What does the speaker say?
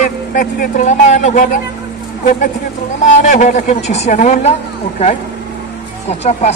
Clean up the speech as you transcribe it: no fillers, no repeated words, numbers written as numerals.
Metti dentro la mano, guarda, metti dentro la mano, guarda che non ci sia nulla, ok? Facciamo.